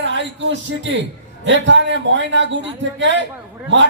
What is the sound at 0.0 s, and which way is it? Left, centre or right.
A man's voice, right.